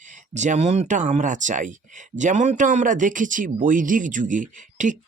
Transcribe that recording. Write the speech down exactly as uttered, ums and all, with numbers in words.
যেমনটা আমরা চাই, যেমনটা আমরা দেখেছি বৈদিক যুগে, ঠিক।